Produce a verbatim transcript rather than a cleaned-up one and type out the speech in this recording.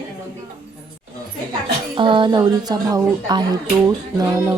अ, नवरीचा भाऊ आहे तो न.